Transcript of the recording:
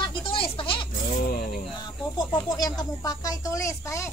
Ditulis, Pak, eh. Oh. Nah, pupuk-pupuk yang kamu pakai tulis, Pak, eh.